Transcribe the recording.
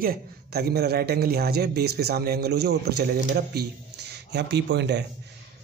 है, ताकि मेरा राइट एंगल यहाँ आ जाए, बेस पे सामने एंगल हो जाए, ऊपर चले जाए मेरा पी, यहाँ पी पॉइंट है।